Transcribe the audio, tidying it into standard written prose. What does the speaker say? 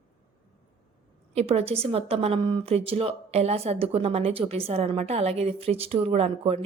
ఇప్పుడు వచ్చేసి మొత్తం మనం ఫ్రిడ్జ్లో ఎలా సర్దుకున్నాం అనేది చూపిస్తారనమాట. అలాగే ఇది ఫ్రిడ్జ్ టూర్ కూడా అనుకోండి.